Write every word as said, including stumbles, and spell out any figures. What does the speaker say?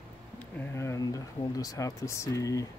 And we'll just have to see.